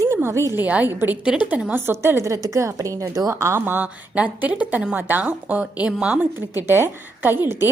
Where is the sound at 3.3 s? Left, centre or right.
Right; by 6.3 s centre.